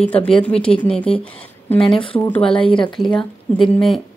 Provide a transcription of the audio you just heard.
तबीयत भी ठीक नहीं थी, मैंने फ्रूट वाला ही रख लिया दिन में।